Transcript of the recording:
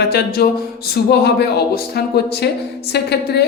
শুক্রাচার্য শুভভাবে অবস্থান করছে, সেক্ষেত্রে।